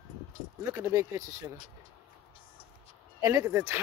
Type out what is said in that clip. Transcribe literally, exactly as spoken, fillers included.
Look at the big picture, sugar. And look at the